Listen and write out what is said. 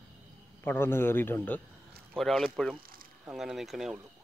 പടർന്നു കയറിയിട്ടുണ്ട്. ഒരാളിപ്പോഴും അങ്ങനെ നിൽക്കണേ ഉള്ളൂ.